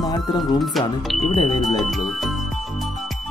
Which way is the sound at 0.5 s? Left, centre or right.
Centre.